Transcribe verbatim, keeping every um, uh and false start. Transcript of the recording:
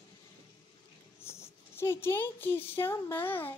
Say thank you so much.